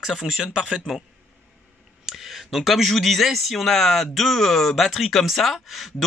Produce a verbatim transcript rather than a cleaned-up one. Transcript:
Ça fonctionne parfaitement. Donc comme je vous disais, si on a deux euh, batteries comme ça,